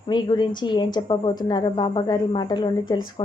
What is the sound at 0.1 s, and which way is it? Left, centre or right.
A woman's voice, centre.